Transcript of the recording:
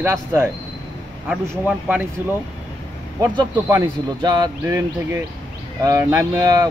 রাস্তায় হাঁটু সমান পানি ছিল, পর্যাপ্ত পানি ছিল, যা ড্রেন থেকে নামিয়া।